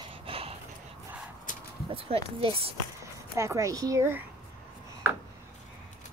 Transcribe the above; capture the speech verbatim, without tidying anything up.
Let's put this back right here.